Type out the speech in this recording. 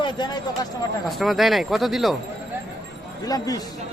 Customer দেয় নাই। কত দিল? দিলাম 20।